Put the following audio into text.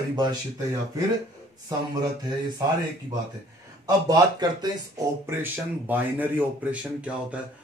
परिभाषित है या फिर संवृत है, ये सारे एक ही बात है। अब बात करते हैं इस operation, binary operation क्या होता है।